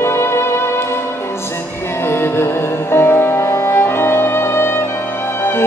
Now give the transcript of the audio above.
Is it hidden?